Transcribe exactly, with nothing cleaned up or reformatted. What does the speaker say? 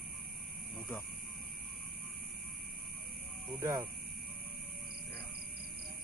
Budak. Budak. Ya.